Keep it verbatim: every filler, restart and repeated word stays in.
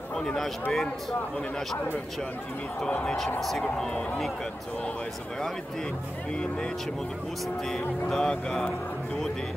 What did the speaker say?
On je naš bend, on je naš Kumrovčan i mi to nećemo sigurno nikad ovaj, zaboraviti i nećemo dopustiti da ga ljudi.